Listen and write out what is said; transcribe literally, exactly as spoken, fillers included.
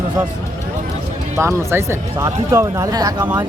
বাহান্ন চাইছেন? চাকরি তো হবে, নাহলে টাকা মাল।